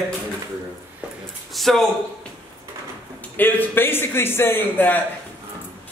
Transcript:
So it's basically saying that.